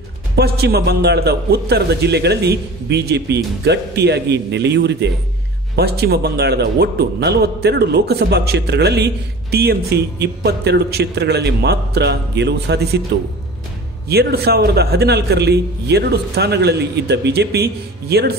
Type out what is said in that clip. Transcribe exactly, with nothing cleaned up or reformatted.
ಪಶ್ಚಿಮ ಬಂಗಾಳದ ಉತ್ತರದ ಜಿಲ್ಲೆಗಳಲ್ಲಿ ಬಿಜೆಪಿ ಗಟ್ಟಿಯಾಗಿ ನೆಲೆಯೂರಿದೆ. ಪಶ್ಚಿಮ ಬಂಗಾಳದ ಒಟ್ಟು ನಲವತ್ತೆರಡು ಲೋಕಸಭಾ ಕ್ಷೇತ್ರಗಳಲ್ಲಿ ಟಿಎಂಸಿ ಇಪ್ಪತ್ತೆರಡು ಕ್ಷೇತ್ರಗಳಲ್ಲಿ ಮಾತ್ರ ಗೆಲುವು ಸಾಧಿಸಿತ್ತು. ಎರಡು ಸಾವಿರದ ಹದಿನಾಲ್ಕರಲ್ಲಿ ಎರಡು ಸ್ಥಾನಗಳಲ್ಲಿ ಇದ್ದ ಬಿಜೆಪಿ ಎರಡು.